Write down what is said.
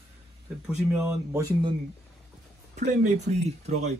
보시면 멋있는 flame maple이 들어가.